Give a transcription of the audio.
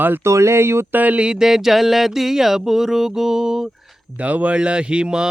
ತೊಳೆಯುತ್ತಲಿದೆ ಜಲದಿಯ ಬುರುಗು, ಧವಳ ಹಿಮ.